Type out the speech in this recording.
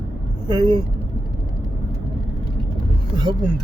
해보면.